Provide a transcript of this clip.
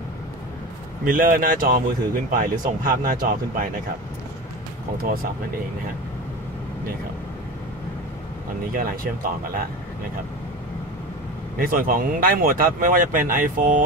Mirror หน้าจอมือถือขึ้นไป หรือส่งภาพหน้าจอขึ้นไปนะครับ ของโทรศัพท์นั่นเองนะฮะ เนี่ยครับ ตอนนี้ก็กำลังเชื่อมต่อกันแล้วนะครับ ในส่วนของได้หมดครับ ไม่ว่าจะเป็น iPhone